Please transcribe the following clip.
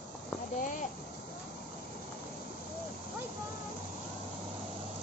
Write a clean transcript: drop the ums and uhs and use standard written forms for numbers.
Adek.